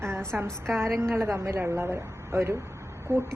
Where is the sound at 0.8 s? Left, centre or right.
Right.